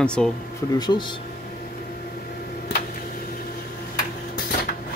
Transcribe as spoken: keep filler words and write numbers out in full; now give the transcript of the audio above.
Pencil fiducials.